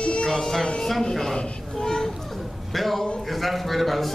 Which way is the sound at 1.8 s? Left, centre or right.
Centre.